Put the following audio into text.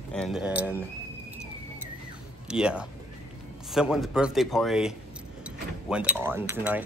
And then, yeah, someone's birthday party went on tonight.